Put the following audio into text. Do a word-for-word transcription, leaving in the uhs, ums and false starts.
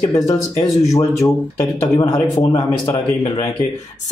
के bezels as usual जो तकरीबन हर एक फ़ोन में हमें इस तरह के ही मिल रहे हैं कि।